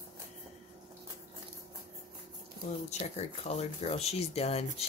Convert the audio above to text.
Little checkered collared girl. She's done.